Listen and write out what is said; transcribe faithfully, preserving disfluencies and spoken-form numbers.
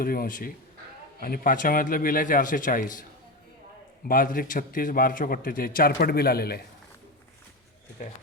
सूर्यवंशी आणि पाचव्या महिन्यातलं बिल आहे चारशे चाळीस. बारा त्रिक छत्तीस, बारा चौक अठ्ठेचाळीस, चारपट बिल आलेलं आहे. ठीक आहे.